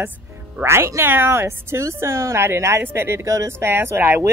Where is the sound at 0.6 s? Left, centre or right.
Right.